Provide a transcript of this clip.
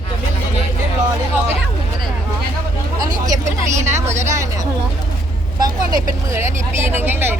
อันนี้เก็บเป็นปีนะกว่าจะได้เนี่ย บางคนได้เป็นหมื่นอันนี้ปีหนึ่งยังได้